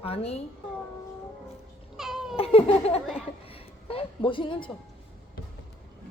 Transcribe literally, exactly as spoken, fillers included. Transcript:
아니. 멋있는 척.